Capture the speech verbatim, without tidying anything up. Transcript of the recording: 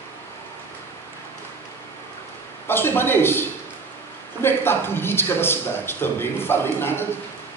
Pastor Ibaneis, como é que está a política da cidade? Também não falei nada.